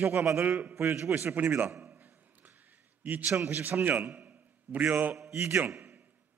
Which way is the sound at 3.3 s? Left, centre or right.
Right.